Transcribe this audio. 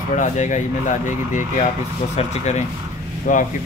आ जाएगा, ईमेल आ जाएगी, दे के आप इसको सर्च करें तो आपकी।